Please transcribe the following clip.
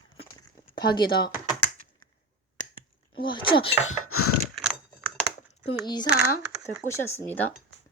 박이다. 와, 진짜. 그럼 이상 별꽃이었습니다.